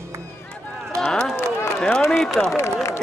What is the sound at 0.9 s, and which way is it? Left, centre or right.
Run, centre.